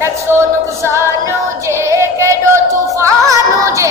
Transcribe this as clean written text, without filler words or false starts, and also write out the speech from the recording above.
نقصو نقصان هجي، ڪيڏو طوفان هجي.